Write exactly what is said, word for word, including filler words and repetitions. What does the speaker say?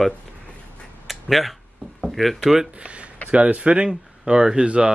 But yeah, get to it. He's got his fitting, or his uh,